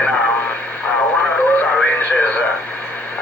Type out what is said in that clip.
One of those oranges.